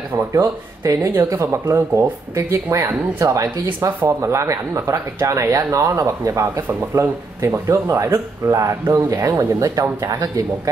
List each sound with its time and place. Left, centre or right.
0.3 s speech: right